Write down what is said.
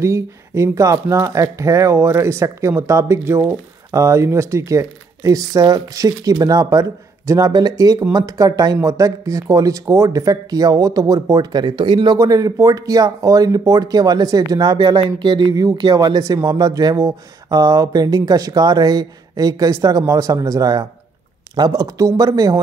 इनका अपना एक्ट है और इस एक्ट के मुताबिक जो यूनिवर्सिटी के इस शिक की बिना पर जनाब एक मंथ का टाइम होता है कि किसी कॉलेज को डिफेक्ट किया हो तो वो रिपोर्ट करे। तो इन लोगों ने रिपोर्ट किया और इन रिपोर्ट के हवाले से जनाब आला इनके रिव्यू के हवाले से मामला जो है वो पेंडिंग का शिकार रहे। एक इस तरह का मामला सामने नज़र आया। अब अक्टूबर में।